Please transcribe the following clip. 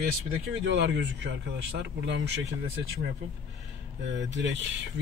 USB'deki videolar gözüküyor arkadaşlar. Buradan bu şekilde seçim yapıp direkt.